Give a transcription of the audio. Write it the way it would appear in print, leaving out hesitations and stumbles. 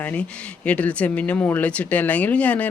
ഞാൻ ഇഡ്ഡലി ചെമ്പിന്റെ മുകളിൽ വെച്ചിട്ട്, അല്ലെങ്കിൽ ഞാൻ.